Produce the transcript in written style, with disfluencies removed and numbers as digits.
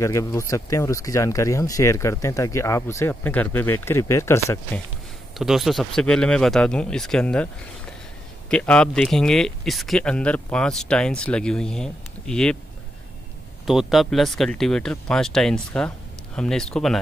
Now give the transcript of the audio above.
करके पूछ सकते हैं और उसकी जानकारी हम शेयर करते हैं ताकि आप उसे अपने घर पे बैठ कर रिपेयर कर सकते हैं। तो दोस्तों सबसे पहले मैं बता दूं इसके अंदर कि आप देखेंगे इसके अंदर 5 टाइन्स लगी हुई हैं। ये तोता plus cultivator 5 tines का हमने इसको बनाया।